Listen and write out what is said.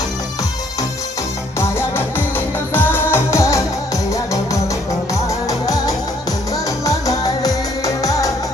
ಬಾಯಾಗ ಫೀಲಿಂಗ ಸಾಂಗ, ಕೈಯಾಗ ಬಂತು ಲಾಂಗ, ಎಂದಲ್ಲ ನಾಳೇಳ.